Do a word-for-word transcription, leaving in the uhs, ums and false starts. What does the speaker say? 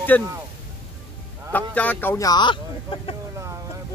Trình tập cho cậu nhỏ.